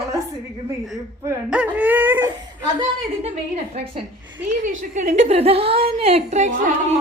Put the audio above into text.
ഇരിക്കുന്ന ഇരിപ്പ് കണ്ടോ? അതാണ് ഇതിന്റെ മെയിൻ അട്രാക്ഷൻ. ഈ വിഷുക്കണിന്റെ പ്രധാന അട്രാക്ഷൻ.